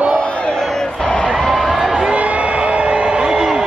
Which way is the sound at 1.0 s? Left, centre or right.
Left.